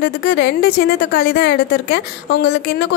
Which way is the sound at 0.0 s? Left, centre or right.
Left.